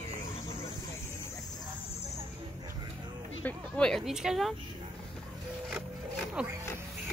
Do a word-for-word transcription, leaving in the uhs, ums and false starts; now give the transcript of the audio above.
Wait, are these guys on? Oh.